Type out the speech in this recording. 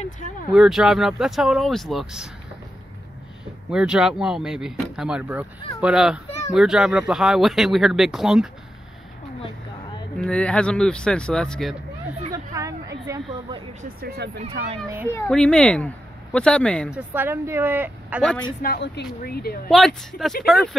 We were driving up. That's how it always looks. We were driving. Well, maybe I might have broke. But we were driving up the highway. We heard a big clunk. Oh my god. And it hasn't moved since, so that's good. This is a prime example of what your sisters have been telling me. What do you mean? What's that mean? Just let him do it, and then when he's not looking, redo it. What? That's perfect.